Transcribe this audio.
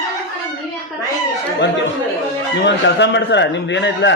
ನೀವು ಒಂದು ಕೆಲಸ ಮಾಡಿ ಸರ, ನಿಮ್ದು ಏನೈತ್ಲ.